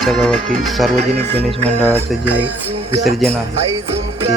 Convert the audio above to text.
गावातील सार्वजनिक गणेश मंडळाचं जे विसर्जन आहे ते.